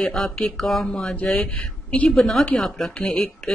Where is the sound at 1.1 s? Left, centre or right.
Centre.